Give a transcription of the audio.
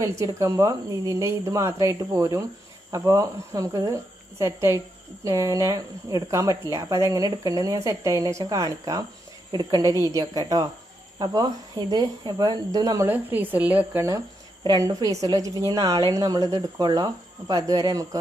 വലിച്ചെടുക്കുമ്പോൾ ഇതിന്റെ ഇത് മാത്രമായിട്ട് പോരും. അപ്പോൾ നമുക്കിത് സെറ്റായി ഇങ്ങനെ എടുക്കാൻ പറ്റില്ല. അപ്പോൾ അതെങ്ങനെ എടുക്കേണ്ടതെന്ന് ഞാൻ സെറ്റായതിന് ശേഷം കാണിക്കാം എടുക്കേണ്ട രീതിയൊക്കെ കേട്ടോ. അപ്പോൾ ഇത് നമ്മൾ ഫ്രീസറിൽ വെക്കണം. രണ്ട് ഫ്രീസറിൽ വെച്ചിട്ട് ഇനി നാളെയാണ് നമ്മളിത് എടുക്കുള്ളൂ. അപ്പോൾ അതുവരെ നമുക്ക്.